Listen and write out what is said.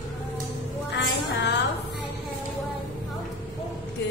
I have one notebook.